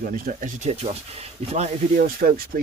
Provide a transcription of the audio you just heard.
Don't hesitate to ask. If you like the videos, folks, please.